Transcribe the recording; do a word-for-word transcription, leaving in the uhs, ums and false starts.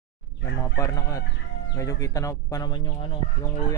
Yung mga par na kat. Medyo kita na pa naman yung ano, yung uwi.